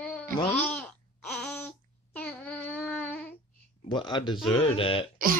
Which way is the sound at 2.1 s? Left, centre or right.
Centre.